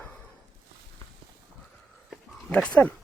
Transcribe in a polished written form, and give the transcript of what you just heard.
দেখছেন?